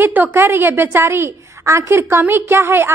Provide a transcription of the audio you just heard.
तो कह रही है बेचारी, आखिर कमी क्या है?